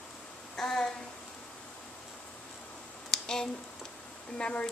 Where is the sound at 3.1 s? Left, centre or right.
Centre.